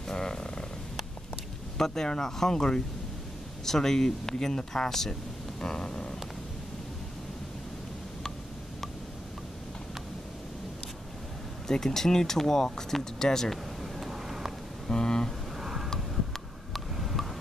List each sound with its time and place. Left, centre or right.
0.1 s purr: centre
1.8 s speech: centre
5.6 s a sound: centre
11.6 s speech: centre
13.9 s vehicle: centre
14.9 s vehicle: centre
15.6 s vehicle: centre
16.7 s a sound: centre